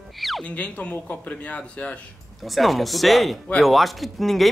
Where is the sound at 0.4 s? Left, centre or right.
Centre.